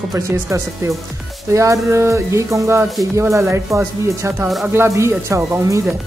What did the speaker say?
Purchase कर सकते हो। तो यार यही कहूँगा कि ये वाला लाइट पास भी अच्छा था और अगला भी अच्छा होगा, उम्मीद है।